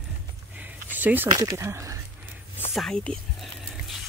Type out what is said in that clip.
随手就给它撒一点。